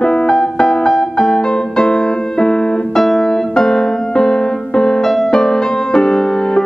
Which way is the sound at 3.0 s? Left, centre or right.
Centre.